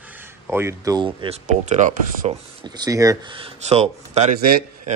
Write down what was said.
All you do is bolt it up. So you can see here. So that is it.